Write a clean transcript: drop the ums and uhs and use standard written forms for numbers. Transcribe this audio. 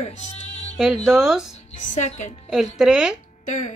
El 2. Second. El 3. Third.